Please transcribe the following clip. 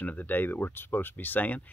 Of the day that we're supposed to be saying.